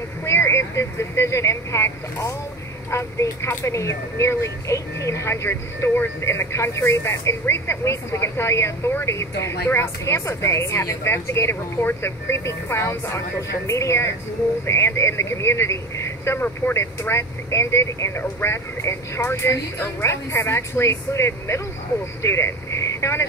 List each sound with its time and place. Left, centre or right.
0.2 s speech: left
16.3 s speech: left
17.0 s speech: left
22.9 s a sound: left